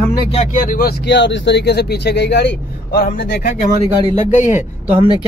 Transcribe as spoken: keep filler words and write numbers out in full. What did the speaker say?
हमने क्या किया, रिवर्स किया और इस तरीके से पीछे गई गाड़ी और हमने देखा कि हमारी गाड़ी लग गई है। तो हमने क्या